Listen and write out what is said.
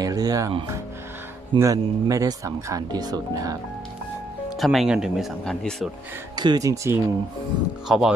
เรื่อง เงินไม่ได้สำคัญที่สุดนะครับ ทำไมเงินถึงไม่สำคัญที่สุด คือจริงๆขอบอก